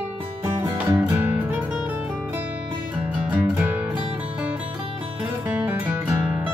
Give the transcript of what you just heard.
(no speech)